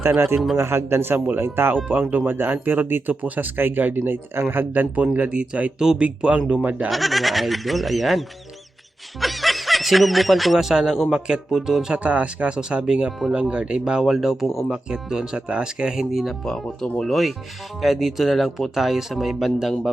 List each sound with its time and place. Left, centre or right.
0.0 s speech: right
1.7 s speech: right
5.1 s speech: right
6.8 s speech: centre
9.2 s speech: centre
11.9 s speech: right
14.0 s speech: centre
16.5 s speech: centre